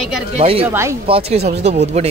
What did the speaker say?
भाई 5 के हिसाब से तो बहुत बड़े।